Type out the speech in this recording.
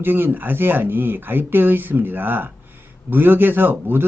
중인 아세안이 가입되어 있습니다. 무역에서 모두.